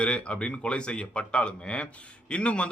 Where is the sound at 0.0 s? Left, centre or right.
Left.